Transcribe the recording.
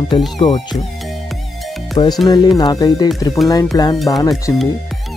తెలుసుకోవచ్చు. పర్సనల్లీ నాకైతే 999 ప్లాన్ బాగా నచ్చింది.